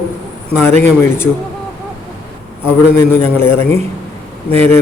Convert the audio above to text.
നാരങ്ങ മേടിച്ചു. അവിടെ നിന്ന് ഞങ്ങൾ ഇറങ്ങി നേരെ.